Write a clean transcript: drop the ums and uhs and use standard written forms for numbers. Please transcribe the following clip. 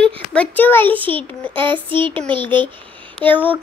बच्चों वाली सीट मिल गई। वो।